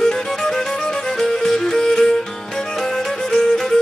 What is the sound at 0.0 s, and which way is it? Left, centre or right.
Music, centre.